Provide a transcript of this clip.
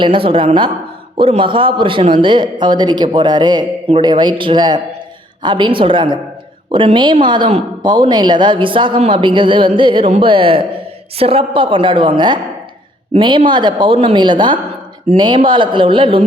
என்ன சொல்கிறாங்கன்னா, ஒரு மகாபுருஷன் வந்து அவதரிக்க போகிறாரு உங்களுடைய வயிற்றில் அப்படின்னு சொல்கிறாங்க. ஒரு மே மாதம் பௌர்ணமியில், அதாவது விசாகம் அப்படிங்கிறது வந்து ரொம்ப சிறப்பாக கொண்டாடுவாங்க. மே மாத பௌர்ணமியில் தான் நேபாளத்தில் உள்ள.